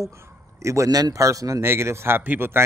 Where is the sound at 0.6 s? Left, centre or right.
Right.